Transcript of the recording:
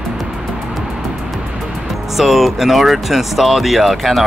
So in order to install the Canna